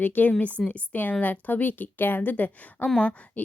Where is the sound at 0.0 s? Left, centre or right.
Left.